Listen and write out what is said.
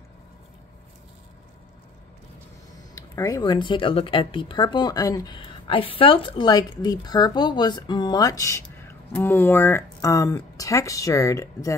All right, we're going to take a look at the purple, and I felt like the purple was much more textured than